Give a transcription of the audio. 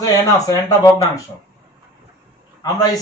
যে এন আছে, এনটা ভগ্নাংশ। আমরা।